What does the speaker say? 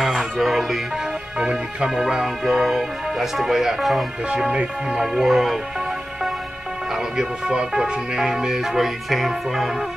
Girlie. And when you come around, girl, that's the way I come, because you make me my world. I don't give a fuck what your name is, where you came from.